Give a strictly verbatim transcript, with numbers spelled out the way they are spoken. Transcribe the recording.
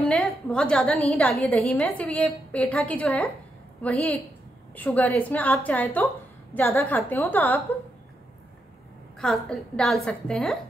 हमने बहुत ज़्यादा नहीं डाली है दही में, सिर्फ ये पेठा की जो है वही एक शुगर है इसमें। आप चाहे तो ज़्यादा खाते हो तो आप खा डाल सकते हैं।